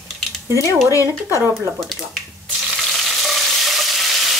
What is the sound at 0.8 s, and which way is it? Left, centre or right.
Speech, left.